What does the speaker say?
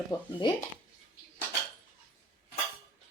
సరిపోతుంది.